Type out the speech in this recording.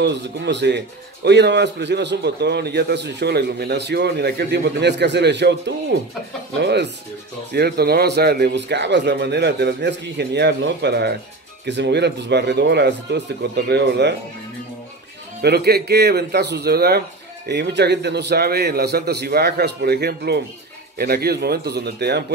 Cómo se... Oye, nada más presionas un botón y ya te hace un show la iluminación, y en aquel tiempo tenías que hacer el show tú, ¿no? Es cierto, ¿no? O sea, le buscabas la manera, te la tenías que ingeniar, ¿no? Para que se movieran tus barredoras y todo este cotorreo, ¿verdad? Pero qué ventazos, de verdad. Mucha gente no sabe, en las altas y bajas, por ejemplo, en aquellos momentos donde te han puesto